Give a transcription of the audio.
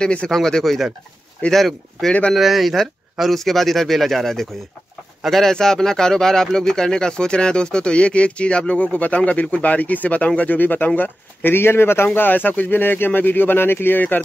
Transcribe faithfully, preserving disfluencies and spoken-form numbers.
में सिखाऊंगा। देखो इधर इधर पेड़े बन रहे हैं इधर, और उसके बाद इधर बेला जा रहा है। देखो ये अगर ऐसा अपना कारोबार आप लोग भी करने का सोच रहे हैं दोस्तों, तो एक एक चीज़ आप लोगों को बताऊंगा, बिल्कुल बारीकी से बताऊंगा, जो भी बताऊंगा रियल में बताऊंगा। ऐसा कुछ भी नहीं है कि मैं वीडियो बनाने के लिए ये करता।